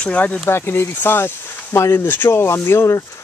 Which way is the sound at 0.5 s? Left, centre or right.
Left.